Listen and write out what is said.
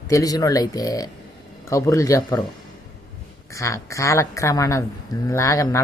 తెలిసిన వాళ్ళు అయితే కబుర్లు చెప్పరు. కాలక్రమణ లాగా.